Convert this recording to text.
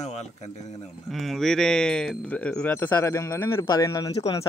వాళ్ళు కంటిన్యూగానే ఉన్నారు. వీరి రథ సారథ్యంలోనే మీరు 10 ఏళ్ళ నుంచి.